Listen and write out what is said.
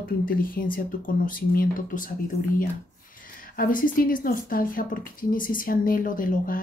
Tu inteligencia, tu conocimiento, tu sabiduría. A veces tienes nostalgia porque tienes ese anhelo del hogar.